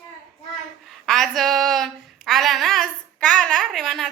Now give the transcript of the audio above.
आज आला ना? आज का आला रेवान?